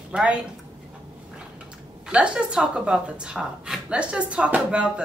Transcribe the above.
Right? Let's just talk about the top. Let's just talk about the